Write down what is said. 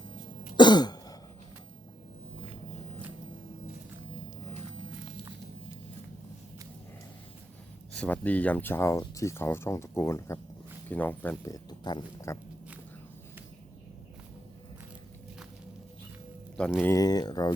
สวัสดียามเช้าที่เขาช่องตะโกนครับ พี่น้องแฟนเพจทุกท่านครับ ตอนนี้เรา